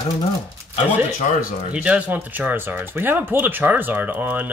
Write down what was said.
I don't know. I want the Charizard. He does want the Charizards. We haven't pulled a Charizard on